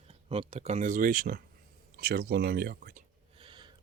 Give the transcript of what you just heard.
От така незвична червона м'якоть.